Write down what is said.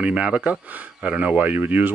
Mavica. I don't know why you would use